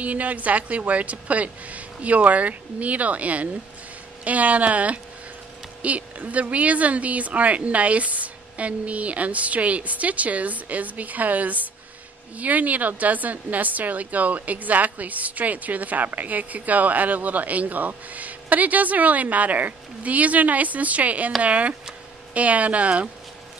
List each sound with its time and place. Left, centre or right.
0.0 s speech: right